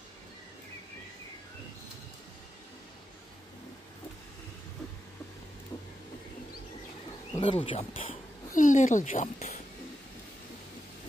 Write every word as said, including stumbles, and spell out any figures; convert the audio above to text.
Little jump, little jump.